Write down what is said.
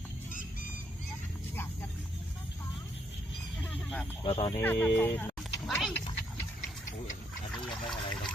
แล้วตอนนี้ อันนี้ยังไม่อะไร.